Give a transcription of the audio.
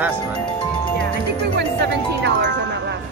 Last one. Yeah, I think we won $17 on that last.